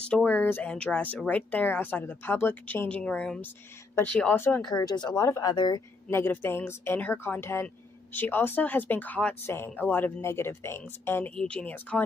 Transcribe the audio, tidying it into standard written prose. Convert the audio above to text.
Stores and dress right there outside of the public changing rooms. But she also encourages a lot of other negative things in her content. She also has been caught saying a lot of negative things in Eugenia's content.